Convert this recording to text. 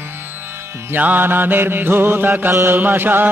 ज्ञाननिर्धूतकल्मषाय।